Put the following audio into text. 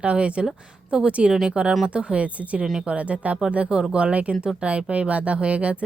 হয়েছিল, তবু চিরুনি করার মতো হয়েছে, চিরুনি করা যায়। তারপর দেখো ওর গলায় কিন্তু ট্রাইপাই বাঁধা হয়ে গেছে।